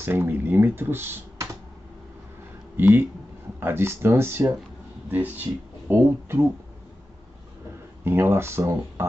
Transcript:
100 milímetros, e a distância deste outro em relação a